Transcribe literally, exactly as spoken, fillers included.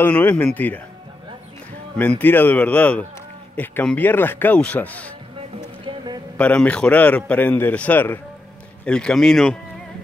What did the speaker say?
No es mentira. Mentira de verdad es cambiar las causas para mejorar, para enderezar el camino.